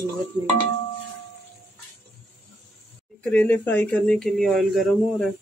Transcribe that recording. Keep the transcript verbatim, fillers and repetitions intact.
ज़रूरत नहीं है। करेले फ्राई करने के लिए ऑयल गर्म हो रहा है।